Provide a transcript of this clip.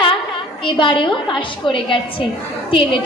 এবারেও পাশ করে গেছে টেনে।